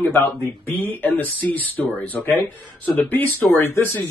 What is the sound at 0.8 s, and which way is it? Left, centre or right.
Speech, left.